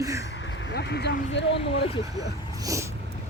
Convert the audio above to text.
Yapmayacağımız yere 10 numara çekiyor.